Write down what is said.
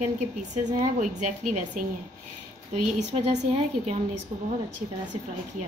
के पीसेस हैं वो एग्जैक्टली वैसे ही हैं। तो ये इस वजह से है क्योंकि हमने इसको बहुत अच्छी तरह से फ्राई किया।